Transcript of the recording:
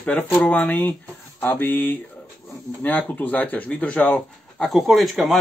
Perforovaný, aby nejakú tú záťaž vydržal. Ako koliečka majú